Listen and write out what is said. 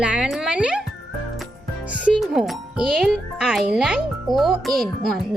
Lion মানে সিংহ। LI lie ON one.